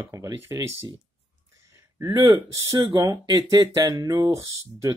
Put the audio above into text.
On va l'écrire ici. Le second était un ours de